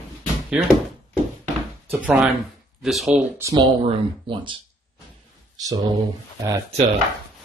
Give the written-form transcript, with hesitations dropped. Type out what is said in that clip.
here to prime this whole small room once. So at